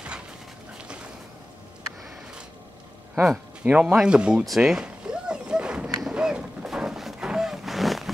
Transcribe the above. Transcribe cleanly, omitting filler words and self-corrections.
Huh, you don't mind the boots, eh?